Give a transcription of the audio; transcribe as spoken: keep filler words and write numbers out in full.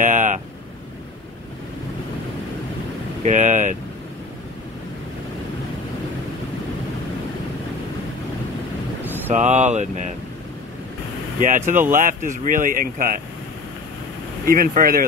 Yeah. Good. Solid, man. Yeah, to the left is really in cut. Even further.